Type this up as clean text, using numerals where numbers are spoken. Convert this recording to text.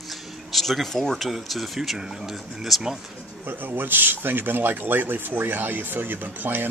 Just looking forward to the future in this month. What's things been like lately for you? How you feel you've been playing?